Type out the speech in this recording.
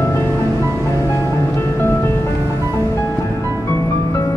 (no speech)